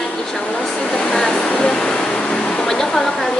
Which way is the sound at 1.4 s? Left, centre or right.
Left.